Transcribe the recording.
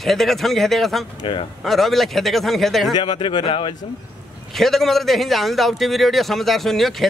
खेदेका छन्, खेदेका छन्। रविलाई खेदेका छन्, खेदेका छन्। मात्रै गरिरह अहिलेसम्म खेदेको मात्रै देखिन्छ। हामीले त अब टिभी रेडियो समाचार सुन्ने हो।